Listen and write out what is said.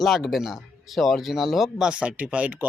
লাগবে না, সে অরিজিনাল হোক বা সার্টিফাইড।